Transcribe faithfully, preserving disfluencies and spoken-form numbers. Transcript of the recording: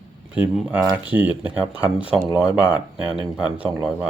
พิมพ์ อา ขีดนะครับพันสองร้อยบาทนะหนึ่งพันสองร้อยบาท